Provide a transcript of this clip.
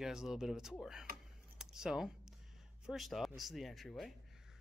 You guys a little bit of a tour. So, first up, this is the entryway.